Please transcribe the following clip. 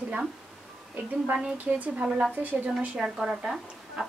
একদিন বানিয়ে খেয়েছি, ভালো লাগছে, সেজন্য শেয়ার করাটা।